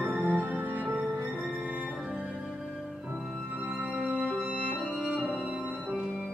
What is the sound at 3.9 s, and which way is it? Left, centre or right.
Music, right.